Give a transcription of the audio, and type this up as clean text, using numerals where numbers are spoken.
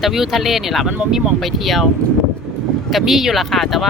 แต่วิวทะเลนี่ล่ะมันบ่มีหม่องไปเที่ยว ก็มีอยู่ล่ะค่ะ แต่ว่า